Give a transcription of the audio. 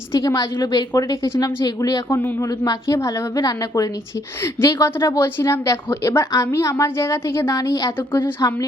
থেকে মাছগুলো বের করে রেখেছিলাম, সেইগুলি এখন নুন হলুদ মাখিয়ে ভালোভাবে রান্না করে নিচ্ছি। যেই কথাটা বলছিলাম, দেখো এবার আমি আমার জায়গা থেকে দাঁড়িয়ে এত কিছু সামলে।